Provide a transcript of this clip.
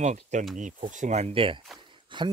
먹던 이 복숭아인데 한.